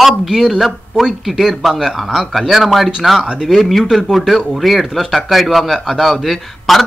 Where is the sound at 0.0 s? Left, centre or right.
Centre.